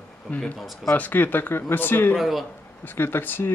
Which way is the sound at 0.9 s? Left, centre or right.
Left.